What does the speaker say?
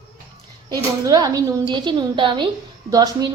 এই বন্ধুরা, আমি নুন দিয়েছি, নুনটা আমি 10 মিনিট।